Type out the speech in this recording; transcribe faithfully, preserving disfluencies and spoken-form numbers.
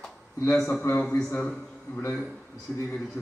ജില്ലാ supply officer ഇവിടെ വിശദീകരിച്ചു.